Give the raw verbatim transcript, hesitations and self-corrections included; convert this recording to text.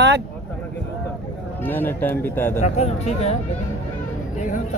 नहीं नहीं टाइम बिता दे। ठीक है।